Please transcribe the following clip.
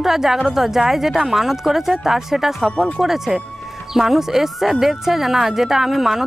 জাগ্রত, যাই যেটা মানত করেছে তার সেটা সফল করেছে। মানুষ এসছে, দেখছে যে না, যেটা আমি মানত।